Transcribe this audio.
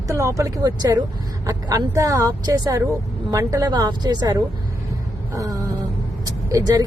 లోపలికి వచ్చారు, అంతా ఆఫ్ చేశారు, మంటలు అవి ఆఫ్ చేశారు.